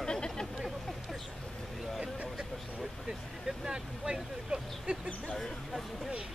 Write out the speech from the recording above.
If not, complain to the cook.